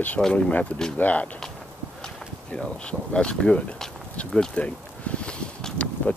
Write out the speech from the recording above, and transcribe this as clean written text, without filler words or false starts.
So I don't even have to do that. You know, so that's good. It's a good thing. But